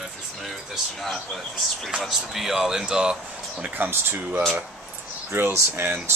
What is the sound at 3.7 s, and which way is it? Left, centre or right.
Speech, right.